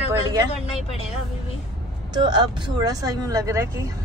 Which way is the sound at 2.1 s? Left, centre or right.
Centre.